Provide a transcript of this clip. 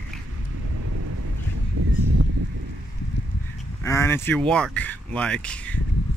And if you walk like